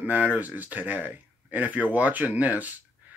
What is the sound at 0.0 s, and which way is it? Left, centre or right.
Speech, right.